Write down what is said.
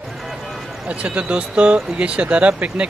अच्छा तो दोस्तों, ये शाहदरा पिकनिक।